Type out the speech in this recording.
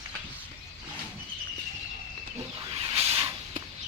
(no speech)